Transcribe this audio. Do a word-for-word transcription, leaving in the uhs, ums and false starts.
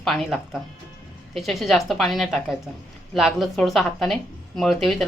पाणी लागतं, त्याच्यापेक्षा जास्त पाणी नाही टाकायचं. लागलं थोडंसं हाताने मळते वेळी त्याला.